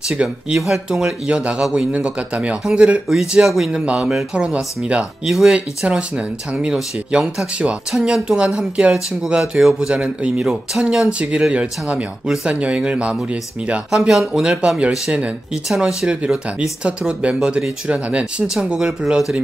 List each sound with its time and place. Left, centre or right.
0.1 s speech: centre
0.6 s speech: centre
3.8 s speech: centre
13.8 s speech: centre
18.6 s speech: centre